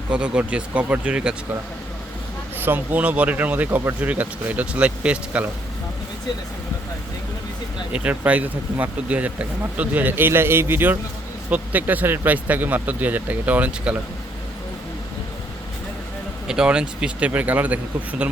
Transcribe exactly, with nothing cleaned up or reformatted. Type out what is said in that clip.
কত gorgeous copper জরির কাজ করা, সম্পূর্ণ বডিটার মধ্যে কপার জরির কাজ করা। এটা হচ্ছে light paste colour. এটার প্রাইসও থাকবে মাত্র দুই হাজার টাকা, মাত্র দুই হাজার। এই এই ভিডিওর প্রত্যেকটা শাড়ির প্রাইস থাকবে মাত্র দুই হাজার টাকা। এটা অরেঞ্জ কালার, এটা অরেঞ্জ পিস টাইপের কালার, দেখেন খুব সুন্দর।